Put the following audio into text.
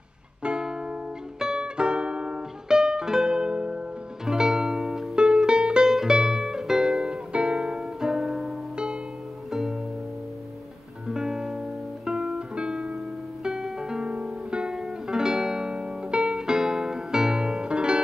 (no speech)